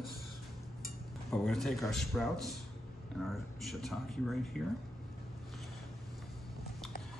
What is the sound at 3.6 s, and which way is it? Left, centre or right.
Speech, centre.